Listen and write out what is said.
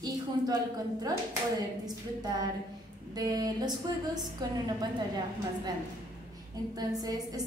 Y junto al control poder disfrutar de los juegos con una pantalla más grande. Entonces.